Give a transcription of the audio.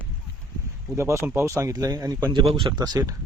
उद्यापासून पाऊस सांगितलाय आणि पंजे बघू शकता सेट.